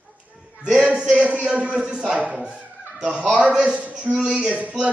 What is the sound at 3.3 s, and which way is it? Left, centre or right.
A man's voice, right.